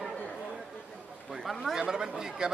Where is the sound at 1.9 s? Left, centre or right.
Centre.